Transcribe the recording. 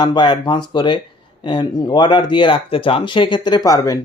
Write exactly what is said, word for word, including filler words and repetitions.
বা অ্যাডভান্স করে অর্ডার দিয়ে রাখতে চান, সেক্ষেত্রে পারবেন।